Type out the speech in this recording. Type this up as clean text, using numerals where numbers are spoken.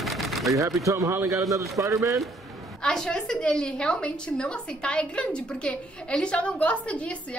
Are you happy Tom Holland got another Spider-Man? A chance dele realmente não aceitar é grande, porque ele já não gosta disso. E